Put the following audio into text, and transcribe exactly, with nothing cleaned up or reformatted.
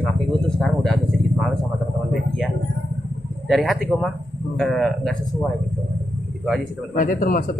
Makanya gue tuh sekarang udah agak sedikit males sama teman-teman media. Dari hati gue mah eh, nggak sesuai gitu. Itu aja sih teman-teman. Berarti termasuk.